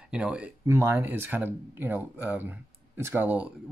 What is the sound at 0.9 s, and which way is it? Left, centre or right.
Speech, right.